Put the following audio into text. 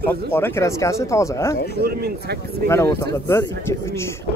Qop qora, kraskasi toza, ha? 4000, 8000. Mana o'rtoqlar, 1, 2, 3.